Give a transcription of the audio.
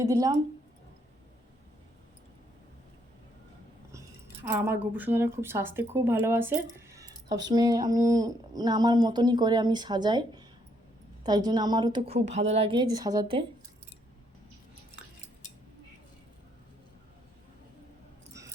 দিলাম। আর আমার গোপুসোনারা খুব সাজতে খুব ভালোবাসে, সবসময় আমি আমার মতনই করে আমি সাজাই, তাই জন্য আমারও তো খুব ভালো লাগে যে সাজাতে।